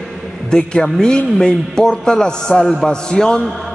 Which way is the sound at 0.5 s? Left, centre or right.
Centre.